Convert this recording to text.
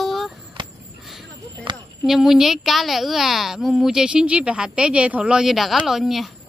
Nhưng mua nhé cá là ư à, mua mua chơi xin chỉ phải hạt té chơi thầu lo như đã có lo nha.